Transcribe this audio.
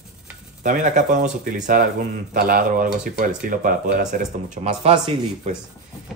También acá podemos utilizar algún taladro o algo así por el estilo para poder hacer esto mucho más fácil y pues.